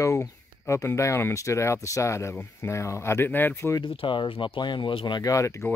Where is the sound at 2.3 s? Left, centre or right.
Left.